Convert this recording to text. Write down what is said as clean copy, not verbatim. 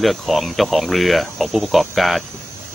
เรื่องของเจ้าของเรือของผู้ประกอบการ